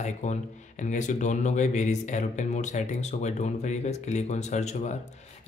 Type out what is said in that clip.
Icon. And guys, you don't know guys where is aeroplane mode setting, so guys don't worry guys, click on search bar.